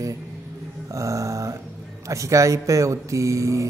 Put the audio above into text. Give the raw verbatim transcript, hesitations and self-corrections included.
Αρχικά είπε ότι